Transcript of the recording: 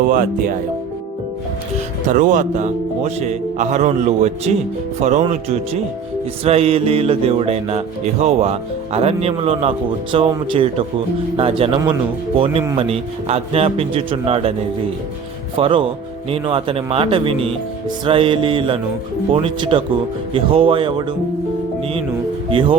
అధ్యాయం. తరువాత మోషే అహరోనులు వచ్చి ఫరోను చూచి, ఇశ్రాయేలీయుల దేవుడైన యెహోవా అరణ్యములో నాకు ఉత్సవము చేయుటకు నా జనమును పోనిమ్మని ఆజ్ఞాపించుచున్నాడనిరి. ఫరో, నేను అతని మాట విని ఇశ్రాయేలీయులను పోనిచ్చుటకు యెహోవా ఎవడు? నేను యెహోవా.